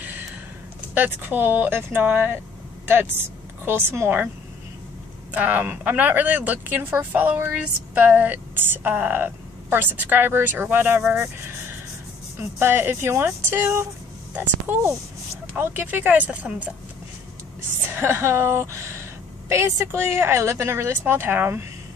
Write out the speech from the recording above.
That's cool. If not, that's cool some more. I'm not really looking for followers, but, or subscribers or whatever. But if you want to, that's cool. I'll give you guys a thumbs up. So, basically, I live in a really small town.